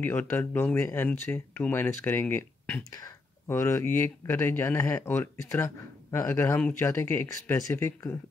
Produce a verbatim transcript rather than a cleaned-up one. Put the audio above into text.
और third block में N से टू माइनस करेंगे और ये करते जाना है। और इस तरह अगर हम चाहते हैं कि एक स्पेसिफिक।